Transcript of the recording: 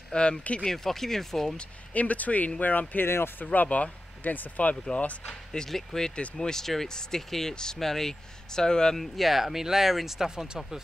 I'll keep you informed. In between where I'm peeling off the rubber against the fiberglass, there's liquid, there's moisture, it's sticky, it's smelly. So yeah, I mean, layering stuff on top of